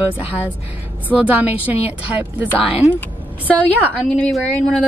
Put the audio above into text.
It has this little Dalmatian type design. So yeah, I'm gonna be wearing one of